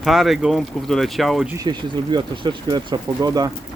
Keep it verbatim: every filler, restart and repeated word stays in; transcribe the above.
Parę gołąbków doleciało. Dzisiaj się zrobiła troszeczkę lepsza pogoda.